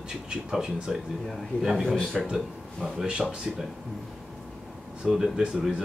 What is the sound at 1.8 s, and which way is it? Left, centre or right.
Speech, centre.